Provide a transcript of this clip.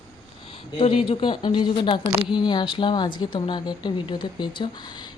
তো রিজুকে ডাক্তার দেখিয়ে নিয়ে আসলাম আজকে। তোমরা আগে একটা ভিডিওতে পেয়েছো।